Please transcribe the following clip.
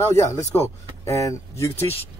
Yeah, let's go. And you teach.